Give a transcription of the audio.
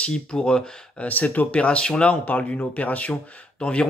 Pour cette opération-là, on parle d'une opération d'environ